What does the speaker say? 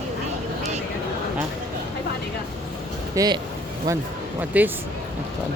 ฮะ เจ๊ one, what this?